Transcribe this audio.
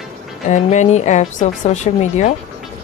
and many apps of social media.